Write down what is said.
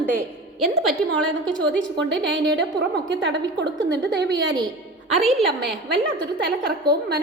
എന്ത് പറ്റി മോളെ എന്നൊക്കെ ചോദിച്ചുകൊണ്ട് നയനയുടെ പുറമൊക്കെ തടവി കൊടുക്കുന്നുണ്ട് ദേവയാനി. അറിയില്ലമ്മേ, വല്ലാത്തൊരു തലക്കറക്കവും.